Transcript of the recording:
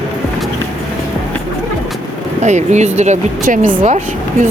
Hayır, 100 lira bütçemiz var. 100